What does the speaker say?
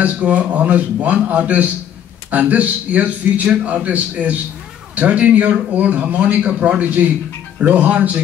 Goa honors one artist, and this year's featured artist is 13-year-old harmonica prodigy Rohan.